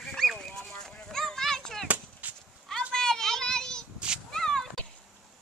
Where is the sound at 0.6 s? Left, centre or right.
Centre.